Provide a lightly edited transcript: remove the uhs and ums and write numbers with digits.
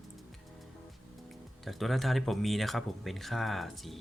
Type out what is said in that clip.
จากตัวต้านทานที่ผมมีนะครับผมเป็นค่าสี